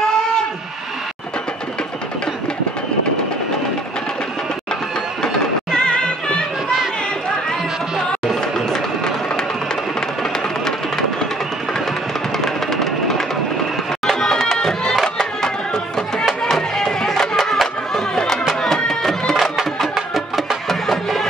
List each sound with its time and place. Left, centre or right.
5.2 s music: centre
8.5 s music: centre
12.4 s music: centre
19.3 s music: centre